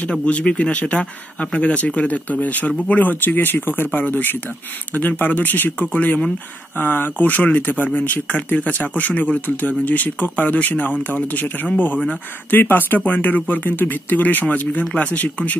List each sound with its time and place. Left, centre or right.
0.2 s speech: left